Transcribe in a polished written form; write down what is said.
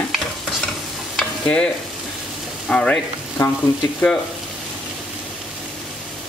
Okay, alright, kangkung ටික.